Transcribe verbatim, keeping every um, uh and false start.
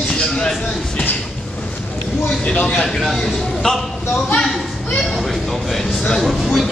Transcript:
Не держать. Не толкать красный. Стоп! Вы толкаете.